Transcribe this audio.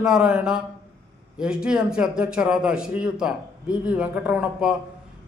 Narayana, SDMC ಅಧ್ಯಕ್ಷರಾದ ಶ್ರೀಯುತ BV Venkataramanappa.